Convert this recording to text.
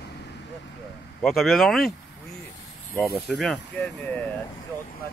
Bon, t'as bien dormi? Oui. Bon, bah c'est bien. Nickel, mais à 10h du matin.